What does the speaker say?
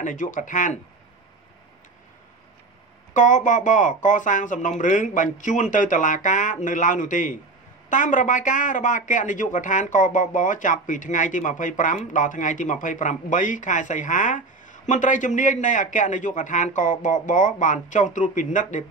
នាយកដ្ឋានកបបកសាងសំណុំរឿងបញ្ជូនទៅតុលាការនៅឡើយនោះទេ។ តាមរបាយការណ៍របស់អគ្គនាយកដ្ឋានកបប ចាប់ពីថ្ងៃទី25ដល់ថ្ងៃទី28ខែសីហា មន្ត្រីជំនាញនៃអគ្គនាយកដ្ឋានកបបបានចុះត្រួតពិនិត្យ។